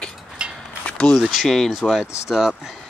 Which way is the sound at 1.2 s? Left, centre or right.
Centre.